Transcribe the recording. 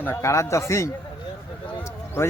না কাড়ার যা সিং। তো।